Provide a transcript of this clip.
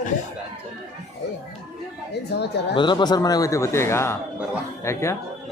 ಏನು ಸಮಾಚಾರ? ಭದ್ರಪ್ಪ ಸರ್ ಮನೆಗೆ ಹೋಗ್ತೀವಿ, ಬತ್ತೀಯ ಈಗ? ಬರಲ್ಲ. ಯಾಕೆ?